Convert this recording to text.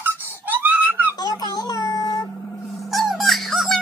Hello ka, hello.